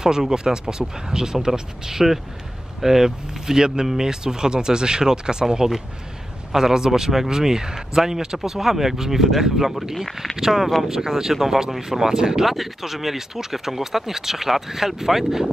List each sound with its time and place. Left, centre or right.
0.0 s speech: right